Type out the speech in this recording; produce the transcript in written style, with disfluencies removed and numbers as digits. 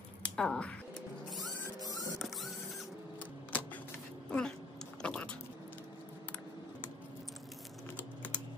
Oh. My God.